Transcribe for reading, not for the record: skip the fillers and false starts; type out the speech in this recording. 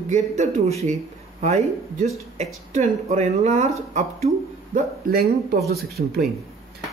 Get the true shape, I just extend or enlarge up to the length of the section plane.